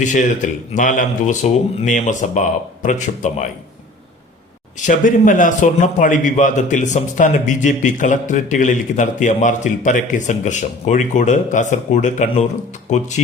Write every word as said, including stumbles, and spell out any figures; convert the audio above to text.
പ്രതിഷേധത്തിൽ നാലാം ദിവസവും നിയമസഭ പ്രക്ഷുബ്ധമായി. ശബരിമല സ്വർണ്ണപ്പാളി വിവാദത്തിൽ സംസ്ഥാന B J P കളക്ടറേറ്റുകളിലേക്ക് നടത്തിയ മാർച്ചിൽ പരക്കെ സംഘർഷം. കോഴിക്കോട്, കാസർകോട്, കണ്ണൂർ, കൊച്ചി.